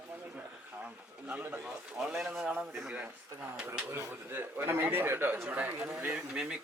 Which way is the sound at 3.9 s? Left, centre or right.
Right.